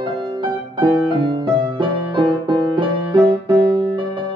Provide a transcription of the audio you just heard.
(no speech)